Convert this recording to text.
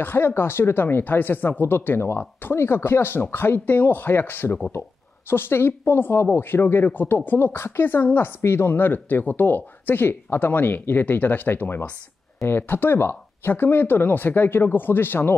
速く走るために大切なことっていうのは、とにかく手足の回転を速くすること。そして一歩の歩幅を広げること、この掛け算がスピードになるっていうことをぜひ頭に入れていただきたいと思います。例えば、100メートルの世界記録保持者の